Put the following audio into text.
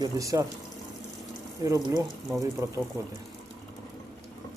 50 і роблю малий проток води.